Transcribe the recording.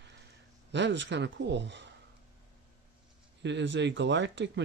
That is kind of cool. It is a Galactic